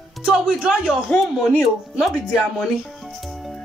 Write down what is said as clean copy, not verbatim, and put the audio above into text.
To withdraw your own money o, no be their money.